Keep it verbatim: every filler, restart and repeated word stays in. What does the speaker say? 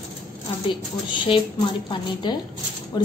அப்படி ஒரு ஷேப் மாதிரி பண்ணிவிட்டு ஒரு